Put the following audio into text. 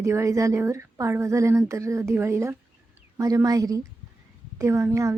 दिवाळी झाल्यावर, पाडवा झाल्यानंतर दिवाळीला माझ्या माहेरी, तेव्हा मी.